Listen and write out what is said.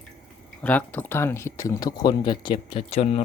รักทุกท่านคิดถึงทุกคนอย่าเจ็บอย่าจน